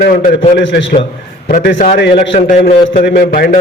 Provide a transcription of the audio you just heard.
ఉంటుంది పోలీస్ లిస్ట్లో. ప్రతిసారి ఎలక్షన్ టైంలో వస్తుంది. మేము బైండ్.